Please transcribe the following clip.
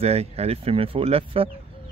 إزاي؟ هلف من فوق لفة.